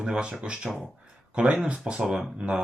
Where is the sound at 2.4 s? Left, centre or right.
Centre.